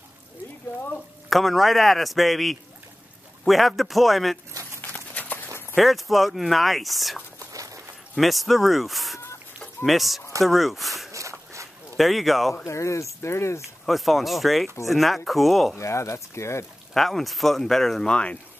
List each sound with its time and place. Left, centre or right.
1.3 s speech: centre
4.8 s clip-clop: left
5.8 s speech: centre
7.3 s a sound: right
8.2 s speech: centre
11.1 s walk: right
12.0 s speech: centre
12.6 s speech: left
13.8 s speech: centre
15.8 s speech: left
16.9 s speech: centre
18.1 s speech: centre